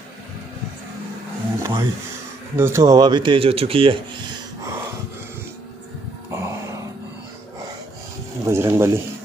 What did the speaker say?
भाई दोस्तों हवा भी तेज हो चुकी है। बजरंगबली।